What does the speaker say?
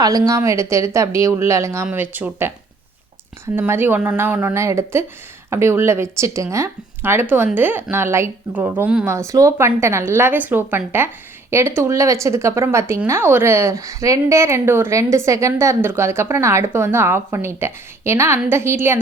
அழுங்காமல் எடுத்து எடுத்து அப்படியே உள்ளே அழுங்காமல் வச்சு விட்டேன். அந்த மாதிரி ஒன்று ஒன்றா ஒன்று ஒன்றா எடுத்து அப்படியே உள்ளே வச்சுட்டுங்க. அடுப்பு வந்து நான் லைட் ரொம்ப ஸ்லோ பண்ணிட்டேன், நல்லாவே ஸ்லோ பண்ணிட்டேன். எடுத்து உள்ளே வச்சதுக்கப்புறம் பார்த்திங்கன்னா ஒரு 2 செகண்ட் தான் இருந்திருக்கும். அதுக்கப்புறம் நான் அடுப்பை வந்து ஆஃப் பண்ணிட்டேன். ஏன்னா அந்த ஹீட்லேயே அந்த